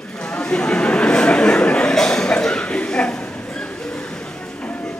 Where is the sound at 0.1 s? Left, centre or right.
Centre.